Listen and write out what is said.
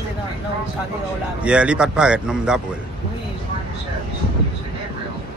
Nan kamera w la. Yeah, li pat parèt non, m t ap wè l. Wi.